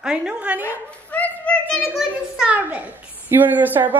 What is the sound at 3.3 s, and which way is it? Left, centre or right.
Speech, right.